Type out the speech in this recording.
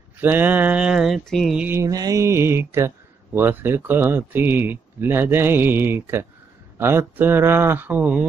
فآتي إليك وثقتي لديك، أطرح.